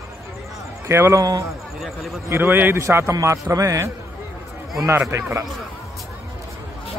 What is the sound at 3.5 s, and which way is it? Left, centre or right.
Speech, right.